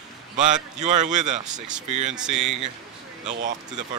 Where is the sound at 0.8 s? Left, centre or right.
Right.